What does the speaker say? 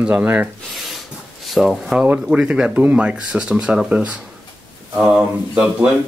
On there. So, what do you think that boom mic system setup is? The